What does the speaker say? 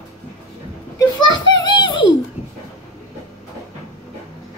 The first is easy.